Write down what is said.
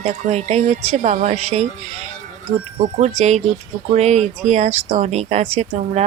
দেখো, এটাই হচ্ছে বাবার সেই দুধ পুকুর, যেই দুধ পুকুরের ইতিহাস তো অনেক আছে, তোমরা।